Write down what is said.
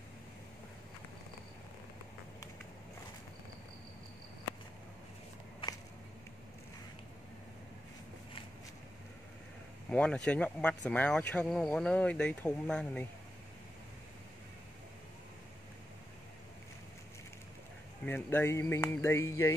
មាន់តែចេញមកបាត់សមោឈឹងបងប្អូនអើយដីធំណាស់នេះមានដីមីងដីយាយ។